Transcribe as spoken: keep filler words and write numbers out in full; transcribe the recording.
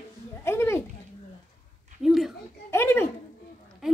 Eenyu beekta? Hin beeku. Eenyu beekta?